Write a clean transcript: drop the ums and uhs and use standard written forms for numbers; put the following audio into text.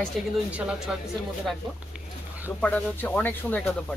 প্রাইসটা কিন্তু ইনশাআল্লাহ 6 পিসের মধ্যে রাখবো। দোপাট্টা হচ্ছে অনেক সুন্দর একটা দোপাট্টা।